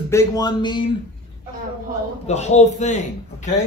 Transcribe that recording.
Big one mean? The whole thing, okay?